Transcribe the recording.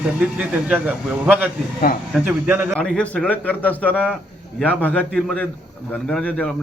गल्लीतले, त्यांच्या विभागातले, त्यांच्या विद्यानगर आणि हे सगळं करत असताना या भागातील मध्ये धनगराच्या.